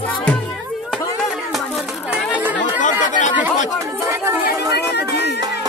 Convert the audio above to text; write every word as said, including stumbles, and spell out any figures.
हाँ, तब।